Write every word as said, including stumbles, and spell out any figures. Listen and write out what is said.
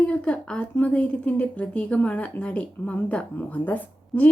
സ്ത്രീകൾക്ക് ആത്മധൈര്യത്തിന്റെ പ്രതീകമാണ് നടി മംമ്ത മോഹൻദാസ്.